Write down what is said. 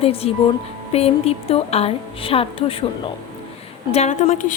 জীবন প্রেমদীপ্ত আর স্বার্থশূন্য। যারা তোমাকে।